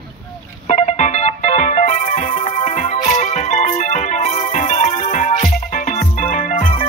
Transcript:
(no speech)